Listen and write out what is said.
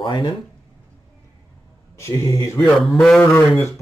Jeez, we are murdering this